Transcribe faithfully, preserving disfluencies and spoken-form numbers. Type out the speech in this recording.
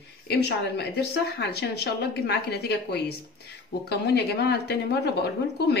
امشوا على المقادير صح علشان ان شاء الله تجيب معاكي نتيجة كويسة. والكمون يا جماعة لتاني مرة بقوله لكم.